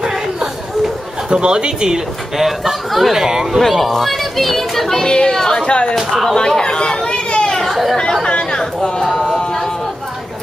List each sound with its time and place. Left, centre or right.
1.3 s speech: right
2.3 s speech: centre
3.2 s speech: centre
3.5 s speech: centre
4.9 s speech: left
5.7 s speech: left
5.9 s speech: centre
6.3 s speech: left
7.2 s chatter: left
7.5 s chatter: centre
8.2 s speech: left
9.0 s a sound: centre